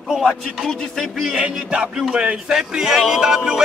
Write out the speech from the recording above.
Com atitude sempre NWA. Sempre NWA.